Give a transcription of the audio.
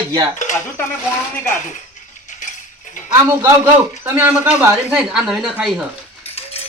ગયા. હજુ તમે ગોણું નહીં ગાધું. આમ હું ગાવ ગાવ, તમે આમાં કાવ બહાર થાય ને આ નવી નખાઈ હ.